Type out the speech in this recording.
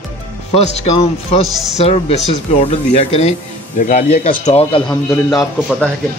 First come first serve basis पे order दिया करें। रेगालिया का स्टॉक अल्हम्दुलिल्लाह आपको पता है कि।